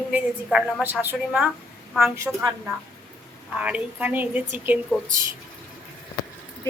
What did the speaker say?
ভেজেছি, কারণ আমার শাশুড়ি মা মাংস খান না। আর এইখানে এই যে চিকেন করছি।